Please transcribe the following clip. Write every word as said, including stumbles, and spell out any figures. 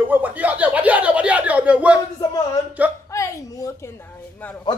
Gbadi ya dị, gbadi ya dị, gbadi ya dị, ọ na-ewe. This man. Ọ enyi m nwoke na ịmarọ.